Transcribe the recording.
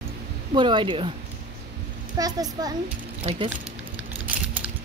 What do I do? Press this button. Like this?